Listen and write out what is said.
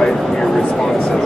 Your responses.